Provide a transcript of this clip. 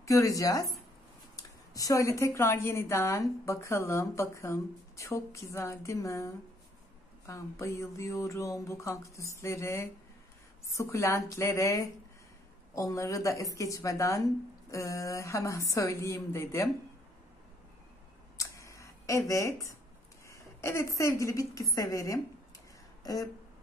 Göreceğiz. Şöyle tekrar yeniden bakalım. Bakın çok güzel değil mi? Ben bayılıyorum bu kaktüslere, sukulentlere. Onları da es geçmeden hemen söyleyeyim dedim. Evet. Evet sevgili bitki severim.